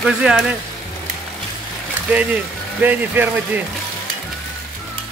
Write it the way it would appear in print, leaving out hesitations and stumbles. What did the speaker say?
Così, Ale? Vieni, vieni, fermati.